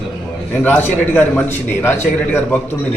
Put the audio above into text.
నేను రాజశేఖర రెడ్డి గారి మనిషిని, రాజశేఖర రెడ్డి గారి భక్తుడిని.